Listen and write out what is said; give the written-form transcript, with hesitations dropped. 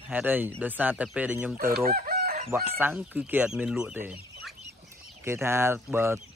ហេតុអី? ដោយសារតែពេលដែលខ្ញុំទៅរកវ៉ាក់សាំង គឺគេអត់មានលក់ទេ។ គេថាបើ